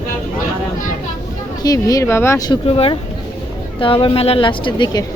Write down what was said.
কি ভিড় বাবা, শুক্রবার, তাও আবার মেলার লাস্টের দিকে।